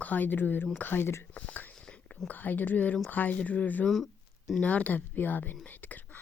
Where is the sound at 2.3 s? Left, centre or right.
Left.